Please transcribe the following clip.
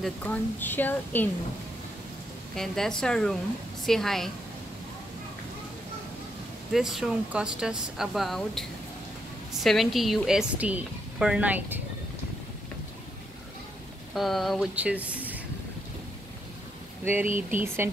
The Conchal Inn, and that's our room. Say hi. This room cost us about 70 USD per night, which is very decent.